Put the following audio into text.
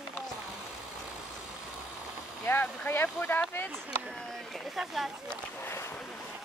Ja, ga jij voor, David? Ik ga als laatste.